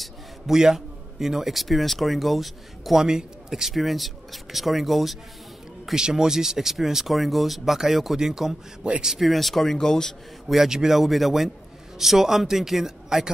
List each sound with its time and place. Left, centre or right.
0.0 s a man's voice: centre
5.9 s speech: centre
9.2 s speech: centre
10.5 s speech: centre